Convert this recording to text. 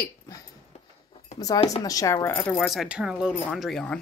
Maziah's in the shower, otherwise I'd turn a load of laundry on.